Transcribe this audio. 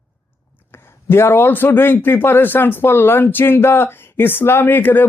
They are also doing preparations for launching the Islamic.